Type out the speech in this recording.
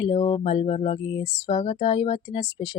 Hello, Malabar ವ್ಲಾಗಿಗೆ ಸ್ವಾಗತ. ಇವತ್ತಿನ special.